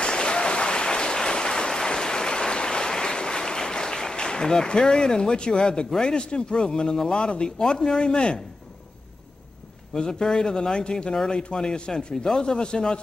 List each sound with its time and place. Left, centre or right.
0.0 s applause: left
5.9 s a man's voice: centre
9.9 s a man's voice: centre